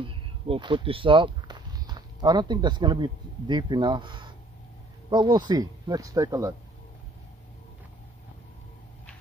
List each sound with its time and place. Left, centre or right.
0.0 s speech: right